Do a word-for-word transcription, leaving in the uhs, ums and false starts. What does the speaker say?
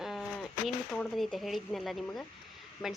ನಿನ್ನೆ ತೊಗೊಂಡು ಬಂದಿದ್ದೆ, ಹೇಳಿದ್ನಲ್ಲ ನಿಮ್ಗೆ. ಮೆಣಸು.